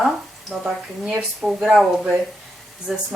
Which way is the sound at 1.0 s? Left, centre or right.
Centre.